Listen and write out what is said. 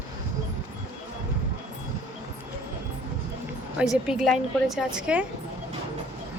ওই যে pig line করেছে আজকে।